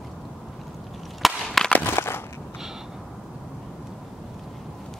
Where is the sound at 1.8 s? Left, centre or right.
Left.